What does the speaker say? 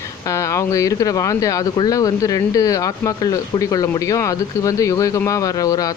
அவங்க இருக்கிற வாழ்ந்த அதுக்குள்ளே வந்து ரெண்டு ஆத்மாக்கள் குடிக்கொள்ள முடியும். அதுக்கு வந்து யுக யுகமாக வர்ற ஒரு.